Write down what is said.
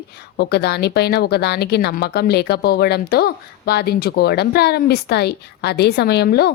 ఒకదానిపైన ఒకదానికి నమ్మకం లేకపోవడంతో వాదించుకోవడం ప్రారంభిస్తాయి. అదే సమయంలో.